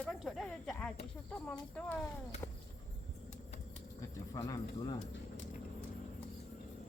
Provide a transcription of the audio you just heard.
Koj nchuav dej cas tsis sub tuaj mos me tub. Koj cov faj na me tub na.